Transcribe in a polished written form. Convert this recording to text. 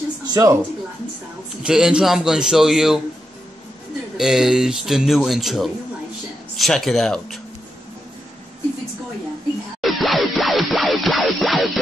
So, the intro I'm going to show you is the new intro. Check it out. If it's Goya, it